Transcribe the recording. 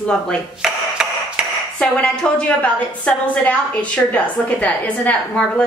Lovely. So when I told you about it settles it out, it sure does. Look at that. Isn't that marvelous?